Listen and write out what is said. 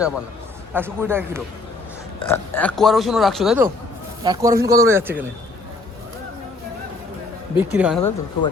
পাল্লা, 120 টাকা কিলো। এক কোয়া রসুনও রাখছো তাই তো? এক কোয়া রসুন কত করে যাচ্ছে এখানে? বিক্রি হয় না তাই তো খুব।